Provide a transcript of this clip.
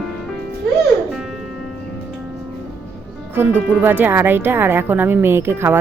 এখন দুপুর বাজে 2:30, আর এখন আমি মেয়েকে খাবার।